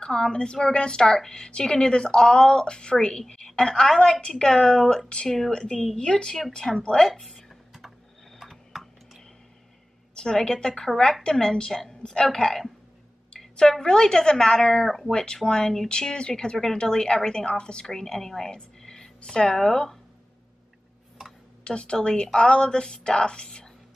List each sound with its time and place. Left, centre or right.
0.0 s a woman's voice: centre
8.4 s a sound: centre
10.1 s a woman's voice: left
14.9 s speech: centre
15.3 s a woman's voice: centre
21.6 s a woman's voice: left